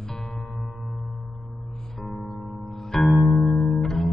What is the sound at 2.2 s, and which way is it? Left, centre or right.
Music, centre.